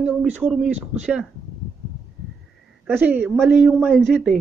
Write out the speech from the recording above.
Umiscore, umiscore siya. Kasi mali yung mindset eh.